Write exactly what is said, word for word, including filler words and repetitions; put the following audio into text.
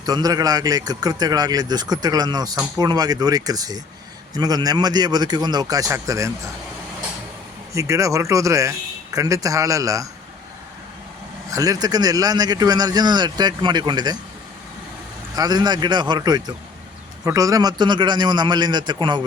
ತೊಂದರೆಗಳಾಗಲಿ, ಕೃತ್ಯಗಳಾಗಲಿ, ದುಷ್ಕೃತ್ಯಗಳನ್ನು ಸಂಪೂರ್ಣವಾಗಿ ದೂರೀಕರಿಸಿ ನಿಮಗೊಂದು ನೆಮ್ಮದಿಯ ಬದುಕಿಗೊಂದು ಅವಕಾಶ ಆಗ್ತದೆ ಅಂತ. ಈ ಗಿಡ ಹೊರಟೋದ್ರೆ ಖಂಡಿತ ಹಾಳಲ್ಲ. ಅಲ್ಲಿರ್ತಕ್ಕಂಥ ಎಲ್ಲ ನೆಗೆಟಿವ್ ಎನರ್ಜಿನ ಅಟ್ರ್ಯಾಕ್ಟ್ ಮಾಡಿಕೊಂಡಿದೆ. ಆದ್ದರಿಂದ ಆ ಗಿಡ ಹೊರಟೋಯ್ತು. ಹೊರಟೋದ್ರೆ ಮತ್ತೊಂದು ಗಿಡ ನೀವು ನಮ್ಮಲ್ಲಿಂದ ತಗೊಂಡು ಹೋಗಬೇಕು.